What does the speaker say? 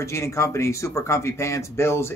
Jean & Company, super comfy pants, Bills.